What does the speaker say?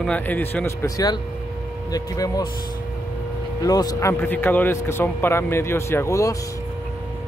Una edición especial, y aquí vemos los amplificadores que son para medios y agudos.